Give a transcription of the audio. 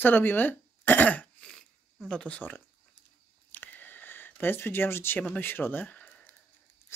Co robimy? No to sorry. Bo ja stwierdziłam, że dzisiaj mamy środę.